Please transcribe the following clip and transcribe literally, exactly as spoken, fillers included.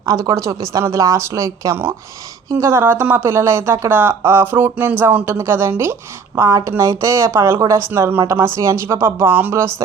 అది కూడా చూపిస్తాను. అది లాస్ట్లో ఎక్కాము. ఇంకా తర్వాత మా పిల్లలు అయితే అక్కడ ఫ్రూట్ నింజా ఉంటుంది కదండి, వాటిని అయితే పగలగొడేస్తున్నారు అనమాట. మా శ్రీయాంశి పాప బాంబులు వస్తాయి.